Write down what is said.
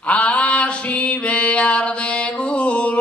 Hasi behar dugu.